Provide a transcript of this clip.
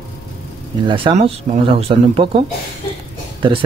Enlazamos, vamos ajustando un poco. Tercer